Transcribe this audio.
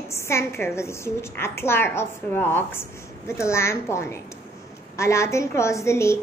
Its center was a huge atlar of rocks with a lamp on it. Aladdin crossed the lake